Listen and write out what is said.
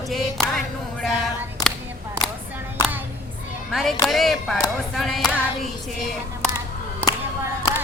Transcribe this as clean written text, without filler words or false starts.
જે કાનુડા. મારે ઘરે પાડોસણ આવી છે. મારે ઘરે પાડોસણ આવી છે.